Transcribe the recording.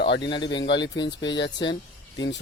Ordinary Bengali Finch পেয়ে যাচ্ছেন 300।